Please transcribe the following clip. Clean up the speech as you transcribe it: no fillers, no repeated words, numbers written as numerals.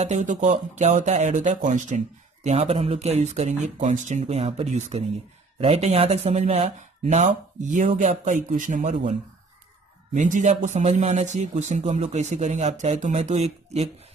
हो तो क्या होता है, ऐड होता है कांस्टेंट। तो यहाँ पर हम लोग क्या यूज करेंगे, कांस्टेंट को यहाँ पर यूज करेंगे, राइट है। यहाँ तक समझ में आया। नाउ ये हो गया आपका equation number 1। Main चीज आपको समझ में आना चाहिए क्वेश्चन को हम लोग कैसे करेंगे। आप चाहे तो मैं तो एक